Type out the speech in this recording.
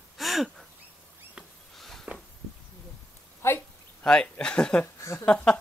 はい。はい。